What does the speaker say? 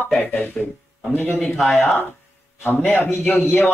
Title पे हमने जो दिखाया, हमने अभी जो ये।